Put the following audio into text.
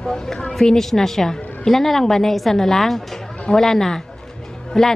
Finish na siya. Ilan na lang ba na? Isa na lang? Wala na. Wala.